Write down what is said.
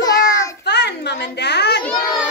Are fun, Mom and Dad.